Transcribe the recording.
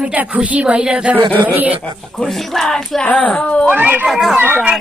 त खुसी भइरहेछ छोरी। खुसीको आँसु आएको।